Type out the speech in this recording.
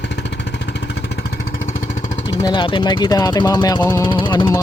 Tignan natin, makikita natin mamaya kung anong mga